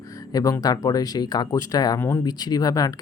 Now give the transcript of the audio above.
এবং তারপরে সেই কাগজটা এমন বিচ্ছিরিভাবে আটকে।